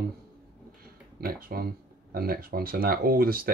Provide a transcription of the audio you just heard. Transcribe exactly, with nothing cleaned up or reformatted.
Next one, and next one. So now all the steps.